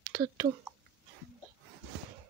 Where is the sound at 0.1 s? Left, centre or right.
Centre.